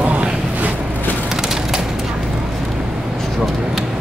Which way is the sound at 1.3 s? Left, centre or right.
Centre.